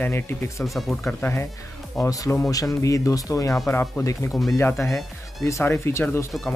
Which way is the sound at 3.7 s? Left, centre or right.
Left.